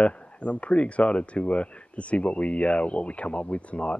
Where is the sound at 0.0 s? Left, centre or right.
Left.